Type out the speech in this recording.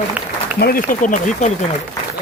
मला डिस्टर्ब करू नका, ही चालूच आहे माझं.